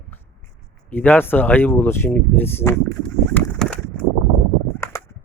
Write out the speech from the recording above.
Giderse ayıp olur şimdi birisinin.